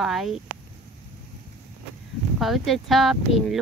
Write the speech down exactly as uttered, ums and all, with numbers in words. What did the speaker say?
เขาจะชอบดิน